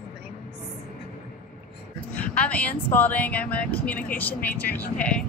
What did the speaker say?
I'm Ann Spalding. I'm a communication major at UK.